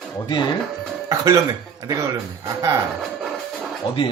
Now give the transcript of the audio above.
어딜? 아, 걸렸네. 아, 내가 걸렸네. 아하. 어딜?